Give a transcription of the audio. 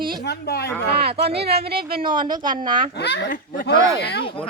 งอนบ่อย ค่ะ ตอนนี้เราไม่ได้ไปนอนด้วยกันนะ หมดภาระหน้าที่ของ